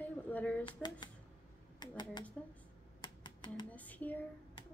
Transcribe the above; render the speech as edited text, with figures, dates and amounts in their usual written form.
What letter is this? What letter is this? And this here.